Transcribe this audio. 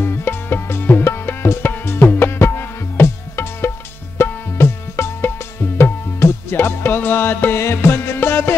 اچا پوا دے بنگلہ وے۔